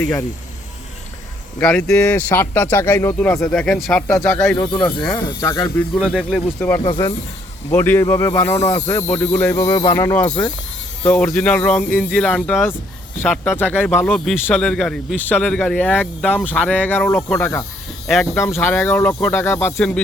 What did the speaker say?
গাড়িতে 7টা চাকাই নতুন আছে, দেখেন 7টা চাকাই নতুন আছে। হ্যাঁ, চাকার বিটগুলো দেখলেই বুঝতে পারতেছেন। বডি এইভাবে বানানো আছে, বডিগুলো এইভাবে বানানো আছে। তো অরিজিনাল রং, ইঞ্জিন আনটাচ, 7টা চাকাই ভালো। 20 সালের গাড়ি, 20 সালের গাড়ি, একদম 11.5 লক্ষ টাকা, একদম 11.5 লক্ষ টাকা পাচ্ছেন।